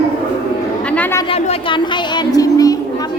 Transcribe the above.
อันนั้นนะด้วยกันให้แอนชิมดิทำ